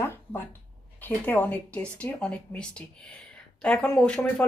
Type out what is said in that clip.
But খেতে অনেক tasty, অনেক মিষ্টি। তো এখন মৌসুমি ফল।